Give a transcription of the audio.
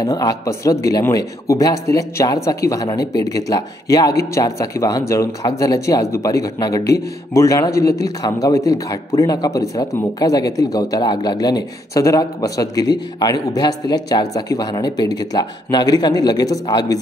आग पसरत गेल्यामुळे उभ्या असलेल्या चारचाकी वाहनाने पेट घेतला. या आगीत चारचाकी वाहन जळून खाक झाल्याची आज दुपारी घटना घडली. बुलढाणा जिल्ह्यातील खामगाव येथील घाटपुरी नाका परिसरात मोकळ्या जागेतील गवताला आग लागल्याने सदर आग पसरत गेली आणि उभ्या असलेल्या चारचाकी वाहनाने पेट घेतला. नागरिकांनी लगेचच आग.